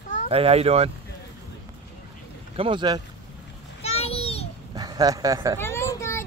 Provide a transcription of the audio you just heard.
Hey, how you doing? Come on, Zed. Daddy.